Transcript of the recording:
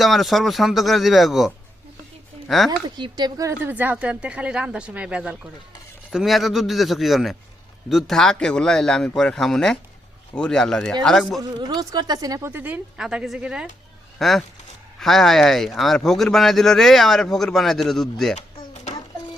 আমার সর্বশান্ত করে দিবে গো। হ্যাঁ, তো কিপটেম করে তুমি যাও তো আনতে, খালি রান্নার সময় বেজাল করে। তুমি এত দুধ দিতেছো কি কারণে? দুধ থাক এগুলা, এলে আমি পরে খামু নে। ওরে আল্লাহ রে, আর রোজ করতেছি না প্রতিদিন আধা কেজি করে। হ্যাঁ, হায় হায় হায়, আমার ফকির বানাই দিল রে, আমার ফকির বানাই দিল দুধ দিয়ে।